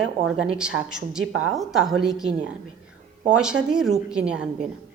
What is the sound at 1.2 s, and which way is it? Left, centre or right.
Speech, right.